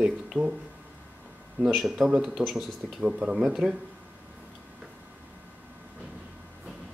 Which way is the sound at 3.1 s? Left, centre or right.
Centre.